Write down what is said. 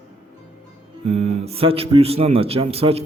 Saç büyüsünü anlatacağım. Saç